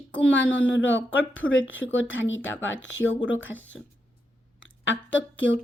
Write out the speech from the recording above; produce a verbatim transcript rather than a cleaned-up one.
십구만 원으로 골프를 치고 다니다가 지옥으로 갔음. 악덕 기업.